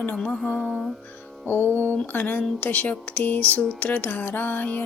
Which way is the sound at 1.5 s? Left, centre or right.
Left.